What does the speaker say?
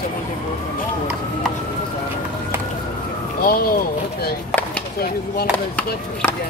Oh, okay. So he's one of the inspectors.